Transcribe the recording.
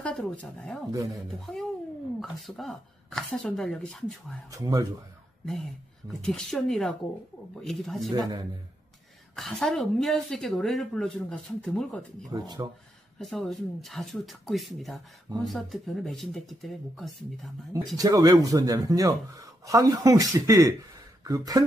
들어오잖아요. 네네네. 근데 황영웅 가수가 가사 전달력이 참 좋아요. 정말 좋아요. 네. 그 딕션이라고 뭐 얘기도 하지만 네네네. 가사를 음미할 수 있게 노래를 불러주는 가수 참 드물거든요. 그렇죠. 그래서 요즘 자주 듣고 있습니다. 콘서트 편을 매진됐기 때문에 못 갔습니다만. 제가 왜 웃었냐면요. 황영웅 씨 그 팬.